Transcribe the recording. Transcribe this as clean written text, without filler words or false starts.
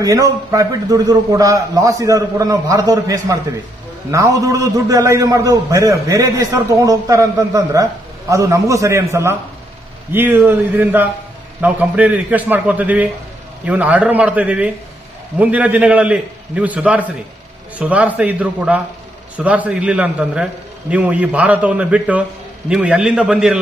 ಏನೋ ಪ್ರಾಫಿಟ್ ದುಡಿದ್ರು ಕೂಡ, ಲಾಸ್ ಇದಾದ್ರು ಕೂಡ ನಾವು ಭಾರತದವ್ರು ಫೇಸ್ ಮಾಡ್ತೀವಿ. ನಾವು ದುಡಿದು ದುಡ್ಡು ಎಲ್ಲ ಇದು ಮಾಡಿದ್ರು ಬೇರೆ ಬೇರೆ ದೇಶದವ್ರು ತಗೊಂಡು ಹೋಗ್ತಾರ ಅಂತಂತಂದ್ರ ಅದು ನಮಗೂ ಸರಿ ಅನ್ಸಲ್ಲ. ಇದರಿಂದ ನಾವು ಕಂಪನಿಯಲ್ಲಿ ರಿಕ್ವೆಸ್ಟ್ ಮಾಡ್ಕೊತಾ ಇದೀವಿ, ಇವನ್ನ ಆರ್ಡರ್ ಮಾಡ್ತಾ ಇದೀವಿ. ಮುಂದಿನ ದಿನಗಳಲ್ಲಿ ನೀವು ಸುಧಾರಿಸ್ರಿ. ಸುಧಾರಿಸದೇ ಇದ್ರೂ ಕೂಡ, ಸುಧಾರಿಸ ಇರ್ಲಿಲ್ಲ ಅಂತಂದ್ರೆ ನೀವು ಈ ಭಾರತವನ್ನು ಬಿಟ್ಟು ನೀವು ಎಲ್ಲಿಂದ ಬಂದಿರಲ್ಲ.